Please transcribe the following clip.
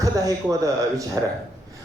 ದುಃಖದಾಯಕವಾದ ವಿಚಾರ.